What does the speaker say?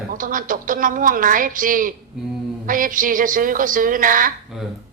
ของต้นเงินตกต้นมะม่วงนะ FC อืม ถ้า FC จะซื้อก็ซื้อนะ เออ